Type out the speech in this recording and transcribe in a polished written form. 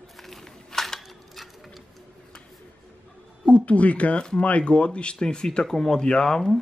O Turrican, my god, isto tem fita como o diabo.